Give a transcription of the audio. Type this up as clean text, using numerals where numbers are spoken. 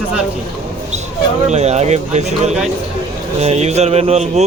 আগে basically user manual বুক।